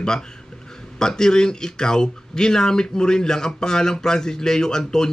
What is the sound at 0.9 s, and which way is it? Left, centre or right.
Speech, centre.